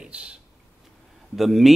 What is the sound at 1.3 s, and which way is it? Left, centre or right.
Speech, centre.